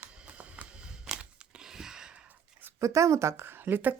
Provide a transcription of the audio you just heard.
Спитаємо так: літаки.